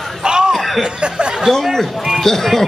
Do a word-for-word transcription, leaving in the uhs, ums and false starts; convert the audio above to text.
Oh! Don't.